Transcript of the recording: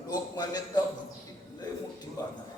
लोकमान्यता भक्ती लय मोठी बाधा.